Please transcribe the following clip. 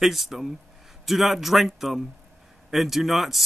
Taste them. Do not drink them. And do not